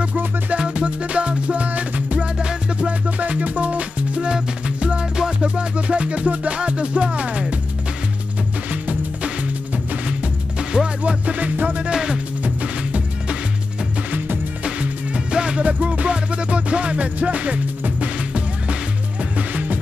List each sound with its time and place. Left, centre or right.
0.5 s music: right
2.3 s music: right
2.9 s music: right; by 5.7 s centre
5.8 s music: right
10.0 s music: right
11.0 s music: right
11.9 s music: centre
12.4 s music: right
14.6 s music: right
19.3 s music: right